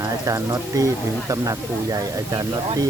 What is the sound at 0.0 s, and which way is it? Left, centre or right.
Speech, right.